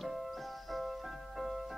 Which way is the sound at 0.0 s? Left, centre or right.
Centre.